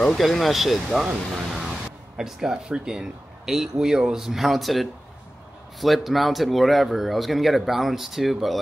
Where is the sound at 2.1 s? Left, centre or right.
Centre.